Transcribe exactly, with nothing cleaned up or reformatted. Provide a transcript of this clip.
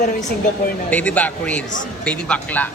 Pero yung Singapore na. Baby back ribs. Baby bakla.